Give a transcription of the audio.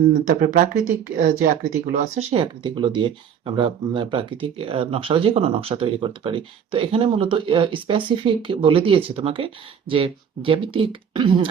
তারপরে প্রাকৃতিক যে আকৃতিগুলো আছে সেই আকৃতিগুলো দিয়ে আমরা প্রাকৃতিক নকশা বা যে কোনো নকশা তৈরি করতে পারি। তো এখানে মূলত স্পেসিফিক বলে দিয়েছে তোমাকে যে জ্যামিতিক।